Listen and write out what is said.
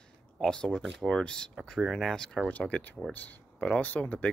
Also working towards a career in NASCAR, which I'll get towards. But also the big